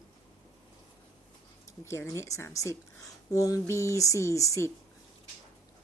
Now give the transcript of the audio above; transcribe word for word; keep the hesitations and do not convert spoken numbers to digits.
เขียนอันนี้ สามสิบ วง B สี่สิบ